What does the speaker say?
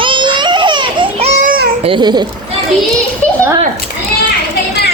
એ. હા.